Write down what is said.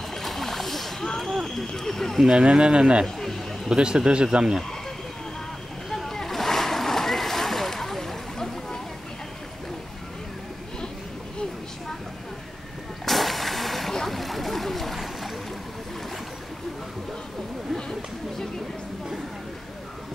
Ne, ne, ne, ne, ne. Budeš se držet za mě.